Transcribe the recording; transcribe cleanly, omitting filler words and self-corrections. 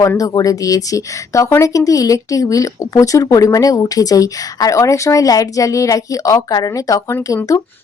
বন্ধ করে দিয়েছি, তখনই কিন্তু ইলেকট্রিক বিল প্রচুর পরিমাণে উঠে যায়। আর অনেক সময় লাইট জ্বালিয়ে রাখি অকারণে, তখন কিন্তু।